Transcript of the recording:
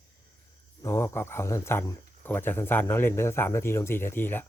เนาะก็เอาสั้นๆก็ว่าจะสั้นๆเนาะเล่นไปสัก3 นาทีลง4 นาทีแล้ว